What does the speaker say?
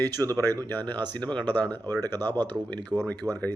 എന്ന് പറയുന്നു. ഞാൻ ആ സിനിമ കണ്ടതാണ്. അവരുടെ കഥാപാത്രവും എനിക്ക് ഓർമ്മിക്കുവാൻ കഴിയും.